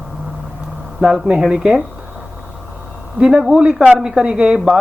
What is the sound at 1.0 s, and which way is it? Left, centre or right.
Speech, centre.